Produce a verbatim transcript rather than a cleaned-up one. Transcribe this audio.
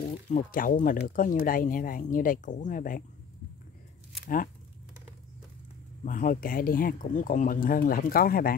Một chậu mà được có nhiêu đây nè bạn, nhiêu đây củ nè bạn. Đó. Mà thôi kệ đi ha, cũng còn mừng hơn là không có ha bạn.